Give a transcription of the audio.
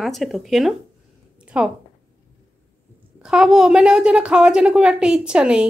আছে তো, খেয়ে নাও, খাও। খাবো মানে ওর জন্য খাওয়ার জন্য খুব একটা ইচ্ছা নেই।